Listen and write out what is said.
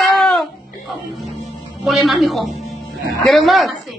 Ponle más, mijo. ¿Quieres más? Sí.